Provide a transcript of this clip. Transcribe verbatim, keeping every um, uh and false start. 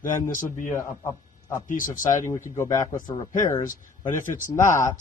then this would be a, a, a piece of siding we could go back with for repairs. But if it's not,